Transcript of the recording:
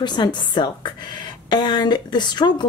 Silk. And the Stroll